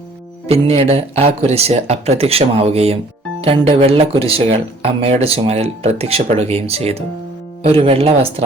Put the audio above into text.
പിന്നീട് ആ കുരിശ് അപ്രത്യക്ഷമാവുകയും രണ്ട് വെള്ളക്കുരിശുകൾ അമ്മയുടെ ചുമലിൽ പ്രത്യക്ഷപ്പെടുകയും ചെയ്തു. ഒരു വെള്ള വസ്ത്രം.